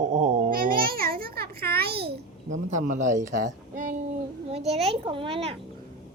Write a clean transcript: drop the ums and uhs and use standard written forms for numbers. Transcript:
โอ้โห มันไม่ได้ต่อสู้กับใคร แล้วมันทำอะไรคะ มันจะเล่นของมันอ่ะ